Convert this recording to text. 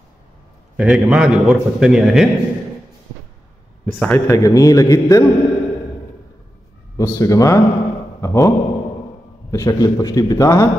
اهي يا جماعة دي الغرفة الثانية اهي، مساحتها جميلة جدا. بصوا يا جماعة اهو ده شكل التشطيب بتاعها.